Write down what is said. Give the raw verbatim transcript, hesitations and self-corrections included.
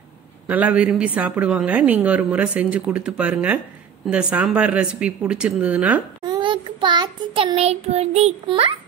நல்லா விரும்பி சாப்பிடுவாங்க. நீங்கள் ஒரு முறை செஞ்சு கொடுத்து பாருங்கள். இந்த சாம்பார் ரெசிபி பிடிச்சிருந்ததுன்னா உங்களுக்கு பாத்தி தமிழ் பிடிக்குமா?